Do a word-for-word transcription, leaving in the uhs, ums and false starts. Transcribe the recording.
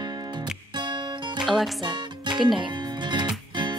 Alexa, good night.